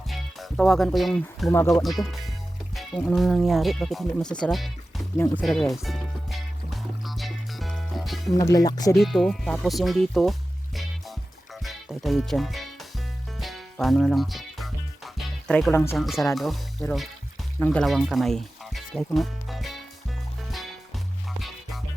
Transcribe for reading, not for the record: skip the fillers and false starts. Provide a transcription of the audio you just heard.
Tawagan ko yung gumagawa nito. Kung ano nangyari, bakit hindi masasara yung isara, guys. Naglalak siya dito, tapos yung dito, tayo tayo dyan. Paano na lang to? Try ko lang siyang isarado, pero ng dalawang kamay. Try ko nga.